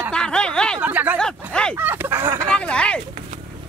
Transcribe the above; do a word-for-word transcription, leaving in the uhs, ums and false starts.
तार हे हे हे।